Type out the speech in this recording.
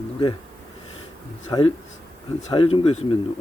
노래 한 4일 정도 있으면.